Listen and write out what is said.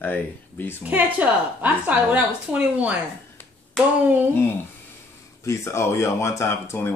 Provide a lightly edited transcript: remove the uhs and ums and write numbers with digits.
Hey, be smart. Catch up. I started when I was 21. Boom. Peace. Oh, yeah, one time for 21.